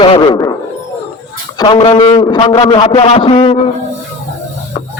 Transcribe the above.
হবে। সংগ্রামী হাতিয়াবাসী।